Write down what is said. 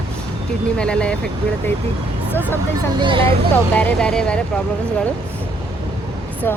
Kidney ಮೇಲೆಲ್ಲ effect ಬೀಳ್ತೈತಿ. So something something ಎಲ್ಲ ಇರ್ತಾವೆ ಬೇರೆ ಬೇರೆ ಬೇರೆ ಪ್ರಾಬ್ಲಮ್ಸ್ಗಳು. ಸೊ.